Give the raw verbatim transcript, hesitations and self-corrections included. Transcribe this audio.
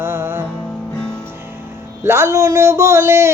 লালন বলে।